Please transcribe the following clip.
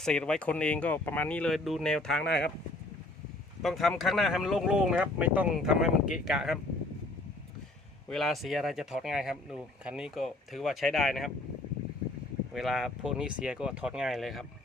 ษตรไว้คนเองก็ประมาณนี้เลยดูแนวทางได้ครับ ต้องทำข้างหน้าให้มันโล่งๆนะครับ ไม่ต้องทำให้มันเกะกะครับ เวลาเสียอะไรจะถอดง่ายครับ ดูคันนี้ก็ถือว่าใช้ได้นะครับ เวลาพวกนี้เสียก็ถอดง่ายเลยครับ